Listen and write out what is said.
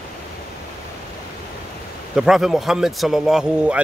The Prophet Muhammad sallallahu